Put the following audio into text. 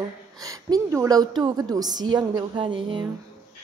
Min duh lo tu ka duh si ang deuh kha a nih hi.